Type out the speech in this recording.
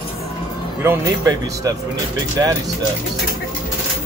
We don't need baby steps. We need big daddy steps.